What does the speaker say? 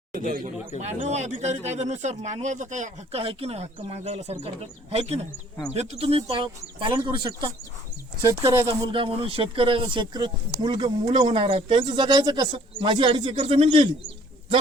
मानव अधिकारी कायद्यानुसार मानवाचा काही हक्क आहे की नाही? हक्क मागायला सरकारकडे आहे की नाही? हे तर तुम्ही पालन करू शकता. शेतकऱ्याचा मुलगा म्हणून शेतकऱ्याचा शेतकरी मुलं होणार आहे, त्यांचं जगायचं कसं? माझी 2.5 एकर जमीन गेली.